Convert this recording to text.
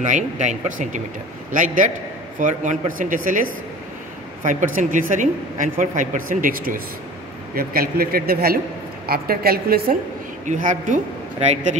9 dyne per centimeter. Like that for 1% SLS, 5% glycerin and for 5% dextrose. You have calculated the value. After calculation, you have to write the